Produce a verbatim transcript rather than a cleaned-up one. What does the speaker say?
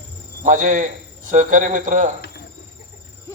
माझे सहकारी मित्र.